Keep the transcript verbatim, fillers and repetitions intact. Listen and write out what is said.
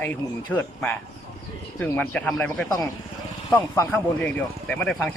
อ้หุ่นเชิดมา ซึ่งมันจะทำอะไรมันก็ต้อง ต้องฟังข้างบนเพียงเดียว แต่ไม่ได้ฟัง